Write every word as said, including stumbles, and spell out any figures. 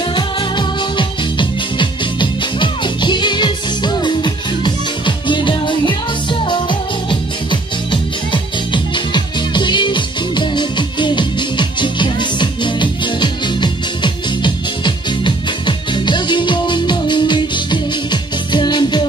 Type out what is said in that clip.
A kiss is not a kiss without your soul. Please come back again to Casablanca. I love you more and more each day as time goes.